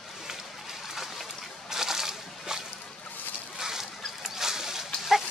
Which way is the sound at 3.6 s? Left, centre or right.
Centre.